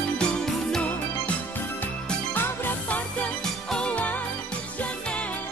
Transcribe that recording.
Abandonou. Abre a porta ou a janela.